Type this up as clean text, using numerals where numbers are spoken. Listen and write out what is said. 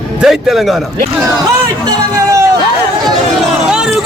Jai Telangana.